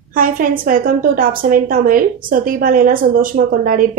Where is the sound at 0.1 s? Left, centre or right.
Right.